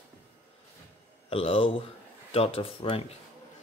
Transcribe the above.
Hello, Dr. Frank.